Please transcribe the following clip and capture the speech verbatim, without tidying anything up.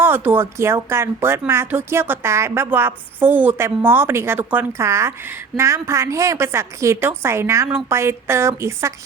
ถั่วเขียวกันเปิดมาถั่วเขียวก็ตายแบบว่าฟูเต็มหม้อไปนี่ค่ะทุกคนค่ะน้ำพานแห้งไปสักขีดต้องใส่น้ำลงไปเติมอีกสัก